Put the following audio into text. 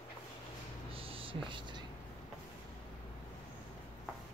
6-3.